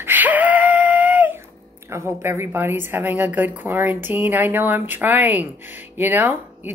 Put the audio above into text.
Hey! I hope everybody's having a good quarantine. I know I'm trying, you know? You